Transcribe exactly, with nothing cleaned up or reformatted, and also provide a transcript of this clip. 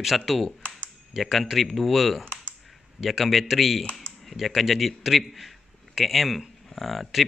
Satu, dia akan trip dua, dia akan bateri, dia akan jadi trip K M, ha, trip.